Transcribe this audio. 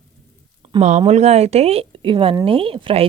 మామూలుగా అయితే ఇవన్నీ ఫ్రై.